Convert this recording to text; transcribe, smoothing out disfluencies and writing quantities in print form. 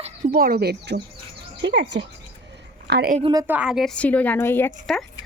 বড় বেডরুম, ঠিক আছে। আর এগুলো তো আগের ছিল জানো, এই একটা।